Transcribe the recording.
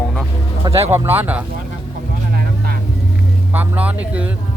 เนาะเขาใช้ความร้อนเหรอ ร้อนครับความร้อนละลายน้ำตาล ความร้อนนี่คือ